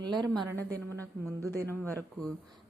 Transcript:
Muller మరణ దినమునకు ముందు దినం వరకు.